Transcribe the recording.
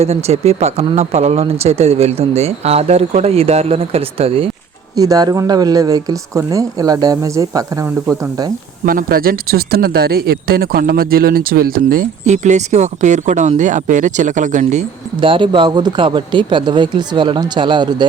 లేదని చెప్పి పక్కనున్న పొలంలో నుంచి అయితే అది వెళ్తుంది. ఆ దారి కూడా ఈ దారిలోనే కలుస్తుంది. ఈ దారి గుండా వెళ్ళే వెహికల్స్ కొన్ని ఇలా డ్యామేజ్ అయ్యి పక్కనే ఉండిపోతుంటాయి. మనం ప్రజెంట్ చూస్తున్న దారి ఎత్తైన కొండ మధ్యలో నుంచి వెళ్తుంది. ఈ ప్లేస్ కి ఒక పేరు కూడా ఉంది. ఆ పేరే చిలకల గండి. దారి బాగోదు కాబట్టి పెద్ద వెహికల్స్ వెళ్ళడం చాలా అరుదే.